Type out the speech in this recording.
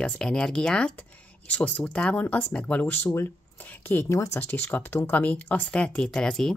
Az energiát, és hosszú távon az megvalósul. Két nyolcast is kaptunk, ami azt feltételezi,